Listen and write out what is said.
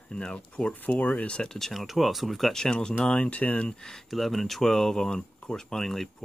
And now port 4 is set to channel 12. So we've got channels 9, 10, 11, and 12 on correspondingly